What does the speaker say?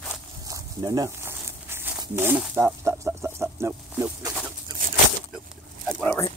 No, no. No, no. Stop, stop, stop, stop, stop. Nope, nope, nope, nope, nope, nope, nope. Back one over here.